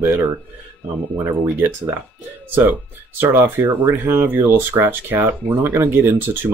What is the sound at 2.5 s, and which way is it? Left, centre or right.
Speech, right.